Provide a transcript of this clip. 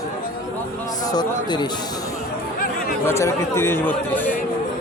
36, বেচা বিক্রি 30-32।